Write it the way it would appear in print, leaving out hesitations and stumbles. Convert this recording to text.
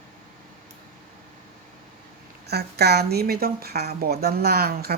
อาการนี้ไม่ต้องผ่าบอร์ดด้านล่างครับ